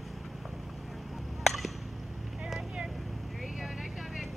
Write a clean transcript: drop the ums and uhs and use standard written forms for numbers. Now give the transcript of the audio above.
Hey, right here. There you go. Nice job, babe.